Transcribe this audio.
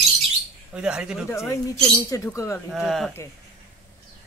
ওই যে হাঁড়িতে ঢুকছে, ওই নিচে নিচে ঢুকে গেল ইটের ফাঁকে।